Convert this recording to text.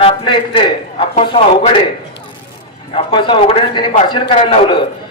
आपल्या इथले आप्पासाहेब अवघडे, आप्पासाहेब अवघडेने त्यांनी भाषण करायला लावलं.